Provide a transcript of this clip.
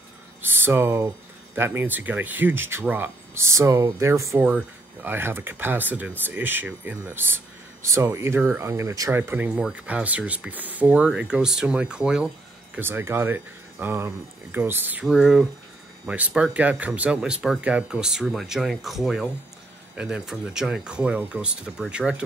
So that means you got a huge drop. So therefore, I have a capacitance issue in this. So either I'm going to try putting more capacitors before it goes to my coil, because I got it, it goes through my spark gap, comes out my spark gap, goes through my giant coil, and then from the giant coil goes to the bridge rectifier.